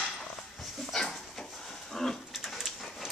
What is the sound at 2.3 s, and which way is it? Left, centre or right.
Dog, centre.